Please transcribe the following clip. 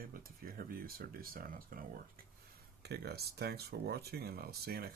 But if you're a heavy user, these are not gonna work. Okay guys, thanks for watching, and I'll see you next.